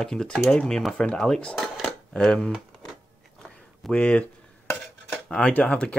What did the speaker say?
Liking the TA, me and my friend Alex. I don't have the